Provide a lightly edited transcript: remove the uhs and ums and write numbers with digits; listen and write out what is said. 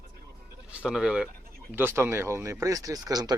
Встановили доставний головний пристрій, скажімо так.